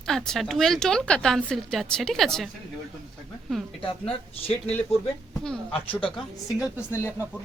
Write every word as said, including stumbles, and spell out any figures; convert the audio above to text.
আচ্ছা, dual tone কাতান silk যাচ্ছে, ঠিক আছে। ডুয়েল টোন থাকবে। এটা আপনার সেট নিলে পড়বে আটশো টাকা, সিঙ্গেল পিস নিলে আপনার পড়বে।